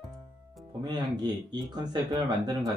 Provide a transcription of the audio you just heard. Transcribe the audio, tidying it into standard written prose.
봄의 향기, 이 컨셉을 만드는